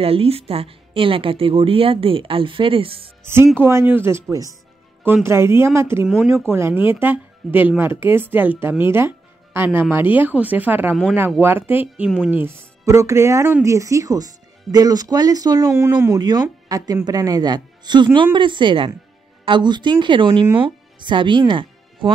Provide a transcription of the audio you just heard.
Realista en la categoría de alférez. 5 años después, contraería matrimonio con la nieta del marqués de Altamira, Ana María Josefa Ramona Huarte y Muñiz. Procrearon 10 hijos, de los cuales solo uno murió a temprana edad. Sus nombres eran Agustín Jerónimo, Sabina,